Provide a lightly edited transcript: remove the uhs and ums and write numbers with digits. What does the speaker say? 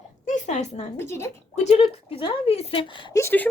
Ne istersin anne? Bıcırık. Bıcırık. Güzel bir isim. Hiç düşün.